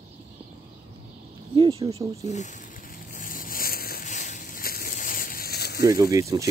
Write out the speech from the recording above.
Yes, you're so silly. We're gonna go get some chicken.